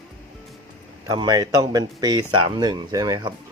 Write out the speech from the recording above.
ทำไมต้องเป็นปี 31 ใช่ไหมครับ